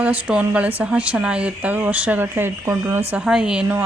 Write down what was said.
ಸ್ಟೋನ್ಗಳು ಸಹ ಚೆನ್ನಾಗಿರ್ತವೆ, ವರ್ಷಗಟ್ಟಲೆ ಇಟ್ಕೊಂಡ್ರು ಸಹ ಏನೂ.